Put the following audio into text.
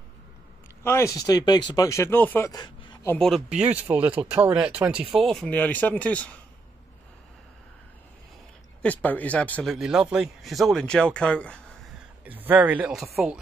Hi, this is Steve Biggs of Boatshed Norfolk, on board a beautiful little Coronet 24 from the early 70s. This boat is absolutely lovely. She's all in gel coat. It's very little to fault.